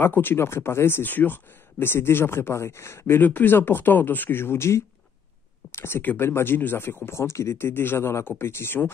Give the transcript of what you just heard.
Va continuer à préparer, c'est sûr, mais c'est déjà préparé. Mais le plus important dans ce que je vous dis, c'est que Belmadi nous a fait comprendre qu'il était déjà dans la compétition.